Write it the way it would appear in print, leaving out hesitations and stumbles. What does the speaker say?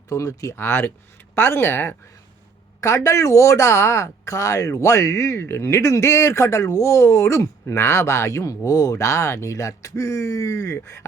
96. பாருங்க, கடல் ஓடா கால்வல் நெடுந்தேர் கடல் ஓடும் நாவாயும் ஓடா நிலத்து.